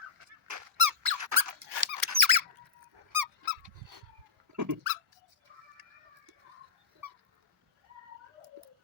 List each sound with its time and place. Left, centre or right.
0.4 s squeak: right
4.5 s dog: right